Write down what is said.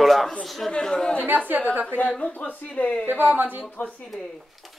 Dollars. Dis merci à Tata Freddy. Montre aussi les. Fais voir, Amandine. Montre aussi les.